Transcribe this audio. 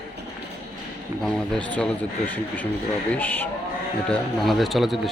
বাংলাদেশ চলচ্চিত্র শিল্পী সমিতির অফিস এটা, বাংলাদেশ চলচ্চিত্র।